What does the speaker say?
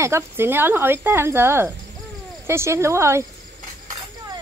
Có gì nữa nó ở ta giờ. Thế xí lú rồi.